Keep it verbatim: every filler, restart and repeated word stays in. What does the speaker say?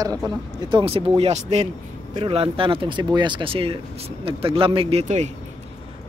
Ako, no? Itong sibuyas din. Pero lanta na itong sibuyas kasi nagtaglamig dito eh.